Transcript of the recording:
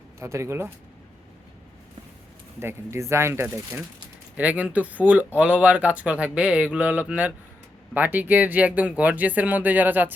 তাড়াতাড়িগুলো দেখেন, ডিজাইনটা দেখেন, এটা কিন্তু ফুল অল ওভার কাজ করা থাকবে। এগুলো হলো আপনার বাটিকের যে একদম গর্জিয়াসের মধ্যে যারা চাচ্ছে।